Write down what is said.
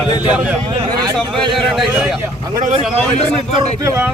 അങ്ങനെ ഒരു സംഭവം ഇതുവരെ ഉണ്ടായിട്ടില്ല. അവിടെ ഒരു കൗണ്ടറിന് ഇത്ര റുപ്യ വേണം.